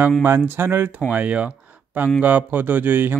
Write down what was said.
만찬을 통하여 빵과 포도주의.